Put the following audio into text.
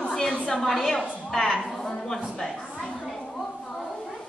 Send somebody else back one space.